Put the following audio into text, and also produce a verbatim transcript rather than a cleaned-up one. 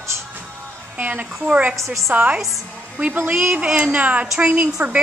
And a core exercise. We believe in uh, training for